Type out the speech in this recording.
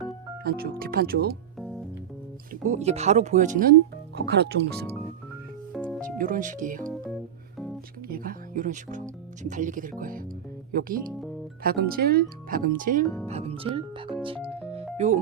안쪽 뒷판 쪽, 그리고 이게 바로 보여지는 겉카라 쪽 모습. 지금 이런 식이에요. 지금 얘가 이런 식으로 지금 달리게 될 거예요. 여기 박음질, 박음질, 박음질, 박음질. 요.